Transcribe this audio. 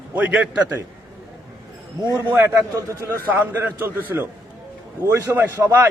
ওই গেটটাতে মুহুর্মুহু অ্যাটাক চলতেছিল, সাউন্ড গ্রেনেড চলতেছিল। ওই সময় সবাই।